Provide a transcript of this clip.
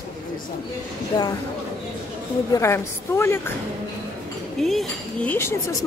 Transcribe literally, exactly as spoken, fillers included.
Да. Выбираем столик. И яичница с